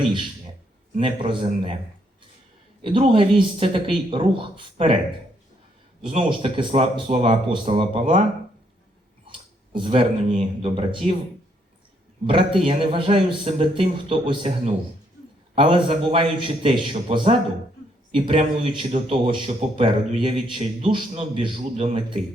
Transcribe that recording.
Горішнє, не про земне. І друга вість – це такий рух вперед. Знову ж таки, слова апостола Павла, звернені до братів. Брати, я не вважаю себе тим, хто осягнув, але забуваючи те, що позаду, і прямуючи до того, що попереду, я відчайдушно біжу до мети.